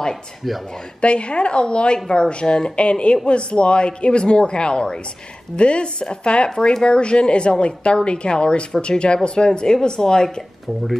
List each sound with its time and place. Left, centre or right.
0.4 s speech: centre
1.0 s speech: left